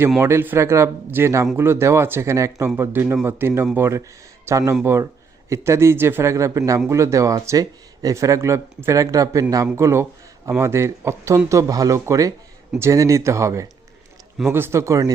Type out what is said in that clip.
যে model paragraph যে নামগুলো দেওয়া আছে এখানে 1 নম্বর, 2 নম্বর, 3 নম্বর, 4 নম্বর ইত্যাদি যে প্যারাগ্রাফের নামগুলো দেওয়া আছে, এই প্যারাগ্রাফের নামগুলো আমাদের অত্যন্ত ভালো করে জেনে নিতে হবে, মুখস্থ করে নিতে।